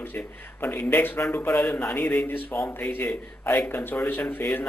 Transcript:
છે. પણ index front ઉપર આજે નાની રેન્જીસ ફોર્મ થઈ છે. આ એક કન્સોલિડેશન ફેઝના.